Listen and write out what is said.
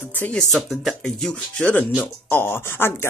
To tell you something that you shoulda known. I got.